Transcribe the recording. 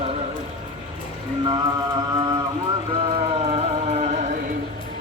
নাম গায়।